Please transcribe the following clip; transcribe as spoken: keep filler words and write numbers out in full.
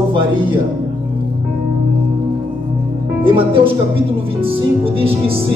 Salvaria. Em Mateus capítulo vinte e cinco diz que se